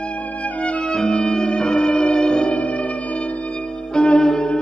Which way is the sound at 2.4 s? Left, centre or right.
Left.